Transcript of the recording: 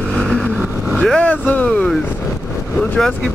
Jesus! Se não tivesse que